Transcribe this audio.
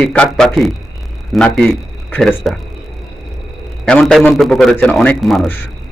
কাক পাখি নাকি ফেরেশতা, এমনটাই মন্তব্য করেছেন অনেক মানুষ।